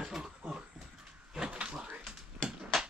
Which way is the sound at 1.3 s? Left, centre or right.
Right.